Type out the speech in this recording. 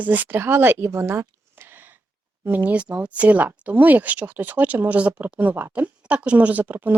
Застригала, і вона мені знову цвіла. Тому, якщо хтось хоче, можу запропонувати. Також можу запропонувати.